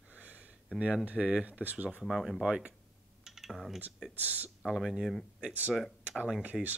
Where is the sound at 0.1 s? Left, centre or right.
Right.